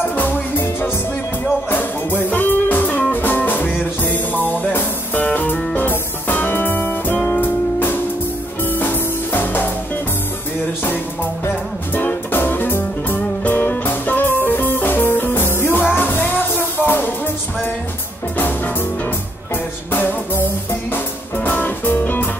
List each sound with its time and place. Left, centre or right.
0.1 s music: left
11.4 s music: left
19.5 s music: left